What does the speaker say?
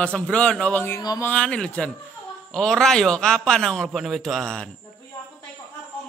Sembrono wong iki ngomongane lho jan. Ora ya kapan aku mlebokne wedokan. Lah aku tekok karo.